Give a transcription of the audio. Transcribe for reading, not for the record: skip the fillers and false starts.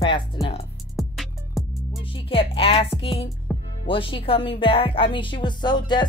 Fast enough. When she kept asking, was she coming back? I mean, she was so desperate.